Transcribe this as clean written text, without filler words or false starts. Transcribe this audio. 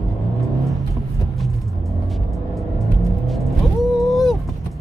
Ooh.